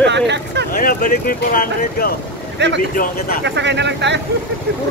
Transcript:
Ayun, balik mo yung 400 ko. I-video kita. Kasakay na lang tayo.